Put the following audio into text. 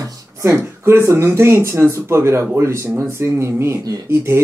선생님, 그래서 눈탱이 치는 수법이라고 올리신 건 선생님이 예. 이